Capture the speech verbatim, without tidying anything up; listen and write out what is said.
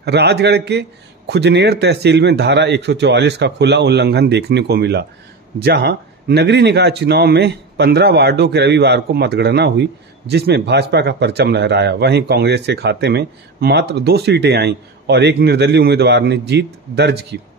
राजगढ़ के खुजनेर तहसील में धारा एक सौ चौवालीस का खुला उल्लंघन देखने को मिला, जहां नगरीय निकाय चुनाव में पंद्रह वार्डों के रविवार को मतगणना हुई, जिसमें भाजपा का परचम लहराया। वहीं कांग्रेस के खाते में मात्र दो सीटें आईं और एक निर्दलीय उम्मीदवार ने जीत दर्ज की।